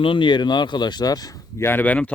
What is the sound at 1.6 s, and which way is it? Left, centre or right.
Speech, left.